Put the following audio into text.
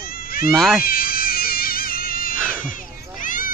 Nai.